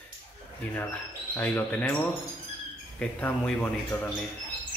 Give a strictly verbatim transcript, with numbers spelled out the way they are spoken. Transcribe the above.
Y nada, ahí lo tenemos, que está muy bonito también.